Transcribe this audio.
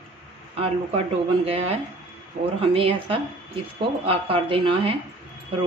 आलू का डो बन गया है और हमें ऐसा इसको आकार देना है।